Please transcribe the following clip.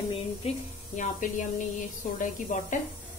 Main trick, यहाँ पे लिया हमने ये सोडा की बॉटल।